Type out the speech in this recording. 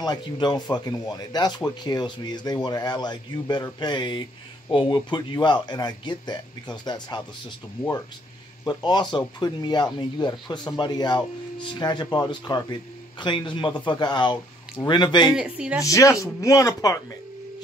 Like you don't fucking want it. That's what kills me, is they want to act like you better pay or we'll put you out. And I get that because that's how the system works. But also putting me out means you got to put somebody out, snatch up all this carpet, clean this motherfucker out, renovate just one apartment.